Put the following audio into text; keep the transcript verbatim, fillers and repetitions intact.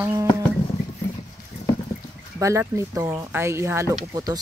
Ang balat nito ay ihalo ko po to.